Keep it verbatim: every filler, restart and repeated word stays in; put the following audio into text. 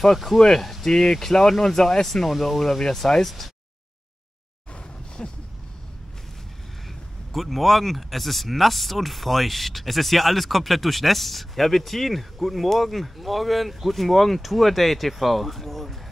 Voll cool, die klauen unser Essen oder, oder wie das heißt. Guten Morgen, es ist nass und feucht. Es ist hier alles komplett durchnässt. Ja, Bettin, guten Morgen. Morgen. Guten Morgen, Tour Day T V. Guten Morgen.